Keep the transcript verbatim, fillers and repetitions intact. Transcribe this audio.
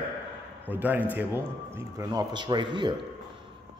Or a dining table. You can put an office right here.